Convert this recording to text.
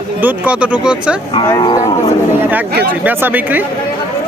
দুধ কতটুকু হচ্ছে? 1 কেজি। বেচা বিক্রি?